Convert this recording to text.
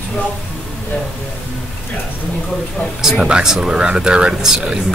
So my back's a little bit rounded there, right at this, even.